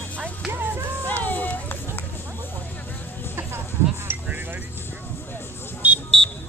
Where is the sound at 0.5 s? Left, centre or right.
Right.